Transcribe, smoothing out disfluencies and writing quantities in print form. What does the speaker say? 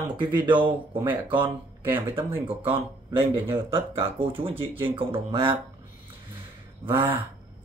Một cái video của mẹ con kèm với tấm hình của con lên để nhờ tất cả cô chú anh chị trên cộng đồng mạng. Và.